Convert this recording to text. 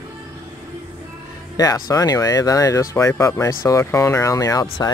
Yeah, so anyway, then I just wipe up my silicone around the outside.